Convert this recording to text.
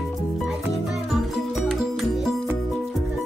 I need my mom to help me this because.